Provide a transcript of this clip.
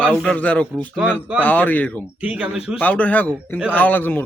Powder যার রুস্তমের পাওয়ার এরকম। ঠিক, আমি সুস্থ। পাউডার হ্যাঁ গো, কিন্তু আওয়া লাগছে মোর।